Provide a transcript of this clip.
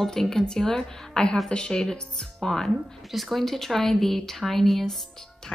Sculpting Concealer. I have the shade Swan. Just going to try the tiniest,